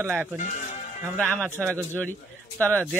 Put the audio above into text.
लागेको नि हाम्रो आमा छोराको जोडी। तर।